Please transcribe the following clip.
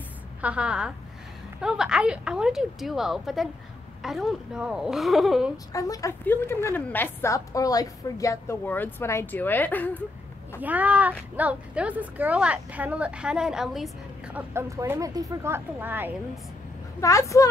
Haha. No, but I want to do duo, but then I don't know. I'm like, I feel like I'm gonna mess up or like forget the words when I do it. Yeah. No, there was this girl at Hannah and Emily's tournament. They forgot the lines. That's what